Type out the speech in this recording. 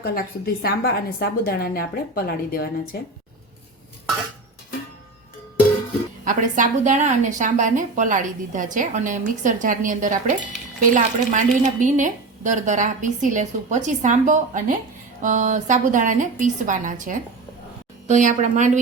કલાક સુધી સાંબા અને સાબુદાણાને આપણે પલાળી દેવાના છે. આપણે સાબુદાણા અને સાંબાને પલાળી દીધા છે અને મિક્સર જારની અંદર આપણે પહેલાં આપણે માંડવીના બીને દરદરા પીસી લેશું, પછી સાંબો અને સાબુદાણાને પીસવાના છે. તો અહીં આપણા માંડવી.